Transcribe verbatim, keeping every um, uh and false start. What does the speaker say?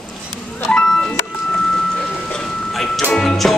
I don't enjoy.